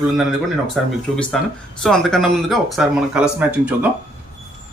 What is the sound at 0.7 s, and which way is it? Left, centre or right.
Speech, centre.